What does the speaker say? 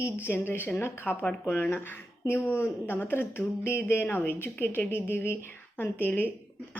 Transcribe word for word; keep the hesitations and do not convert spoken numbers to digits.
ಈ ಜನ್ರೇಷನ್ನ ಕಾಪಾಡ್ಕೊಳ್ಳೋಣ. ನೀವು ನಮ್ಮ ಹತ್ರ ದುಡ್ಡಿದೆ, ನಾವು ಎಜುಕೇಟೆಡ್ ಇದ್ದೀವಿ ಅಂತೇಳಿ.